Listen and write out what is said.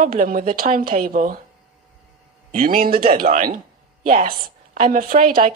Problem with the timetable. You mean the deadline? Yes, I'm afraid I